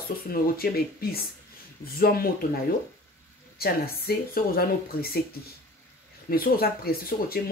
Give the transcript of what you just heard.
Soso na otie baépice, zwa moto na yo, tia na se. Soki oza no pressé te, mais soki oza pressé, soki otie.